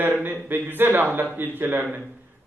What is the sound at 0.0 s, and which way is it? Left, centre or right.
A man's voice, right.